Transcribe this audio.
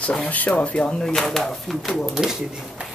So don't show if y'all know y'all got a few people wish you did.